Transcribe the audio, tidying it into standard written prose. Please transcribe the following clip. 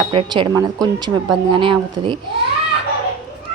Separate చేయడం అనేది కొంచెం ఇబ్బందిగానే అవుతుంది.